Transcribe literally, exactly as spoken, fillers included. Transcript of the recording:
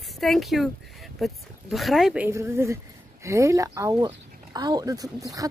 Thank you. But begrijp even dat dit een hele oude, oude, dat, dat gaat.